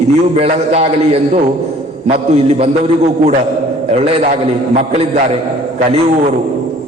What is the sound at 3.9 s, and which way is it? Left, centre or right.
A man's voice, right.